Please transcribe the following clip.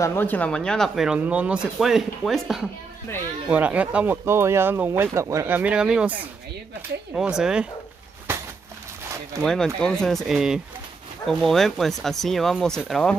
La noche, la mañana, pero no se puede, cuesta. Por acá estamos todos ya dando vueltas. Por acá, miren amigos, cómo se ve. Bueno, entonces, como ven, pues así llevamos el trabajo.